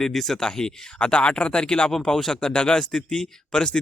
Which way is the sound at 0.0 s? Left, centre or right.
Centre.